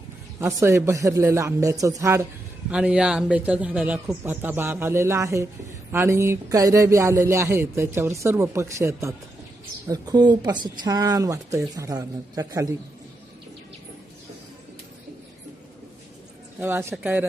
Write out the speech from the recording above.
असं हे बहरलेलं आंब्याचं झाड आणि या आंब्याच्या झाडाला खूप आता बार आलेला आहे आणि कैऱ्या बी आलेल्या आहेत, त्याच्यावर सर्व पक्षी येतात. खूप असं छान वाटतंय झाडाच्या खाली. अशा कैऱ्या.